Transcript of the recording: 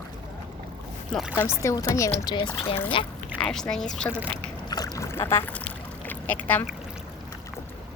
No, tam z tyłu to nie wiem, czy jest przyjemnie, a już przynajmniej z przodu tak. Tata, jak tam?